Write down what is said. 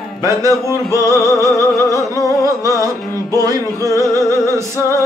Ben de kurban olan boyun kısa.